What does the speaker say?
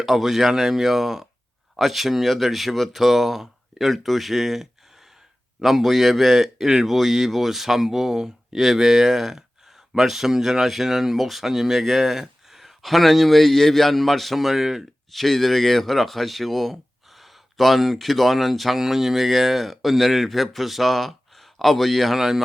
아버지 하나님이여, 아침 8시부터 12시 남부 예배 1부, 2부, 3부 예배에 말씀 전하시는 목사님에게 하나님의 예비한 말씀을 저희들에게 허락하시고 또한 기도하는 장로님에게 은혜를 베푸사 아버지 하나님.